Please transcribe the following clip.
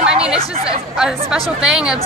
I mean, it's just a special thing.